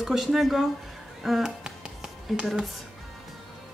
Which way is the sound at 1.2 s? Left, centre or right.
Centre.